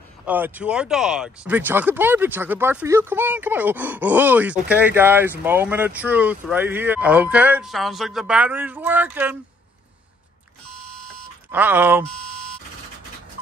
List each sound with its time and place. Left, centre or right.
0.2 s speech: centre
11.5 s speech: centre